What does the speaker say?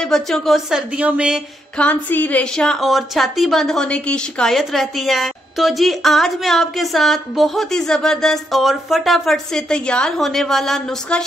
बच्चों को सर्दियों में खांसी, रेशा और छाती बंद होने की शिकायत रहती है। तो जी आज मैं आपके साथ बहुत ही ज़बरदस्त और फटाफट से तैयार होने वाला नुस्खा।